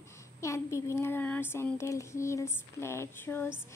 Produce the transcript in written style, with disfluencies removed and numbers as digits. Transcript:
ইয়াত বিভিন্ন ধৰণৰ sandal, hills, flat শ্বুজ।